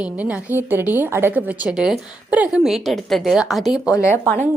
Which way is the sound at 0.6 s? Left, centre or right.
Right.